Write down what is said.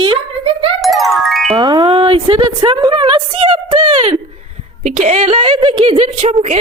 Ay Sedat, sen bunu nasıl yaptın? Peki Ela'ya da giydir çabuk.